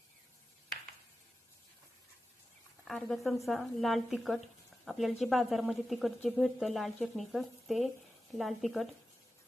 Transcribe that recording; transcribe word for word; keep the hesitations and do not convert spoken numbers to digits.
अर्धा चमचा लाल तिखट, आपल्याला जे बाजारामध्ये तिखट जे भेटतं लाल चटणीचं ते लाल तिखट.